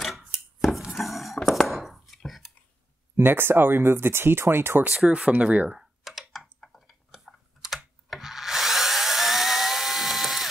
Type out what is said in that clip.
Next, I'll remove the T20 Torx screw from the rear.